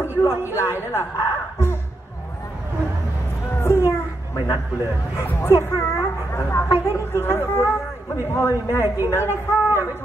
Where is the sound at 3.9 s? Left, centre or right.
Left.